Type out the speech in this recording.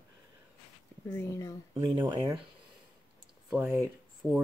Reno Air flight.